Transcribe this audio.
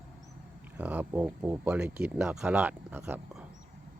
ครับองค์ปู่ปาริจิตนาคราชนะครับ